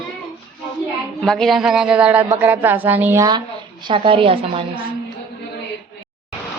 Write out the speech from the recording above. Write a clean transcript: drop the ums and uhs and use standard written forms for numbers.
बाकीच्या सगळ्यांच्या ताटात बकऱ्याचा असा आणि ह्या शाकाहारी असा माणूस.